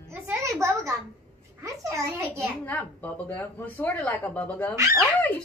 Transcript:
It's sort of like bubble gum. I really like it. Not bubble gum. Well, sort of like a bubble gum. Oh, you